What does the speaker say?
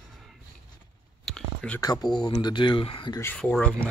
There's a couple of them to do. I think there's four of them.